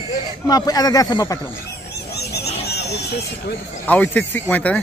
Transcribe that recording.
Mas era dessa, meu patrão? 850. A 850, né?